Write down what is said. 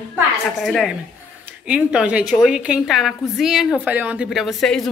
Atrás da Emily. Então, gente, hoje quem tá na cozinha, que eu falei ontem pra vocês, o